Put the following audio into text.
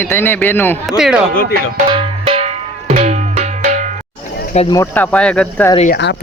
તઈને બેનું ગોતીડો. ગોતીડો. મોટા પાયે ગદ્દારી.